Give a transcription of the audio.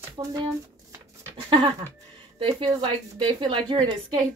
From them. They feel like you're an escape.